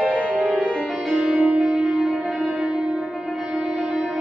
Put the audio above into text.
(no speech)